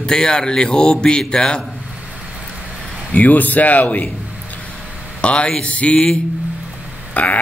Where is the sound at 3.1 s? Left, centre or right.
Left.